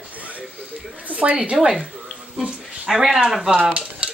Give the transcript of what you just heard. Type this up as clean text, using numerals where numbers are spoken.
What's this lady doing? I ran out of